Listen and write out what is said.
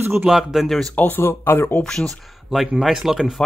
Good Lock, then there is also other options like Nicelock and